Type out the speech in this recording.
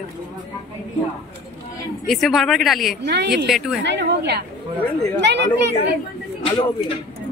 इसमें भर भर के डालिए। ये पेटू है। नहीं, हो गया। नहीं, प्लीज।